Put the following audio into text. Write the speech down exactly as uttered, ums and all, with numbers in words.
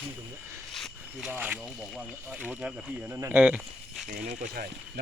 ที่ตรงเนี้ยที่ว่าน้องบอกว่าโอ๊ตงัดกับพี่นั่นนั่น เออ เองนั่นก็ใช่